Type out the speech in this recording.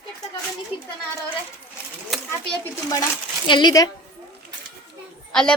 ಬನ್ನಿ ಕೀರ್ತನ ಅವರೇ, happy happy ತುಂಬಣ. ಎಲ್ಲಿದೆ? ಅಲ್ಲೇ.